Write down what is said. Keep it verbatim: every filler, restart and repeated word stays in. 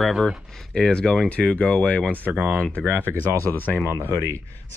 Forever is going to go away once they're gone. The graphic is also the same on the hoodie.